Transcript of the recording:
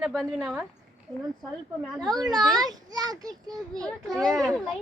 ಬಂದ್ವಿ ನಾವ. ಇನ್ನೊಂದು ಸ್ವಲ್ಪ ಮ್ಯಾಲ.